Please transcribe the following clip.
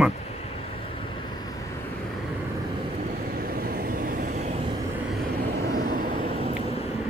(no speech)